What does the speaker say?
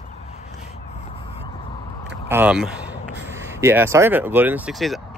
Yeah, sorry I haven't uploaded in 6 days.